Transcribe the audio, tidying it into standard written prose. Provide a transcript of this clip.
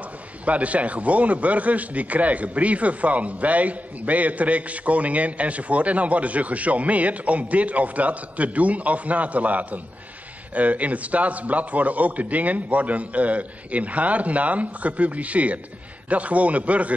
Maar er zijn gewone burgers die krijgen brieven van wij, Beatrix, koningin enzovoort. En dan worden ze gesommeerd om dit of dat te doen of na te laten. In het staatsblad worden ook de dingen in haar naam gepubliceerd. Dat gewone burgers.